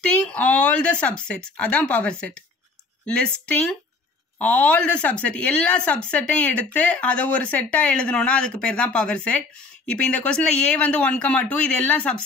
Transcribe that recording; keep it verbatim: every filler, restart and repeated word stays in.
Listing all the subsets, அதான் power set. Listing all the subset, எல்லா சப்செட்டையும் எடுத்து அதை ஒரு செட்டாக எழுதணும்னா அதுக்கு பேர் தான் பவர் செட். இப்போ இந்த கொஸ்டினில் ஏ வந்து one comma two, இது எல்லாம்.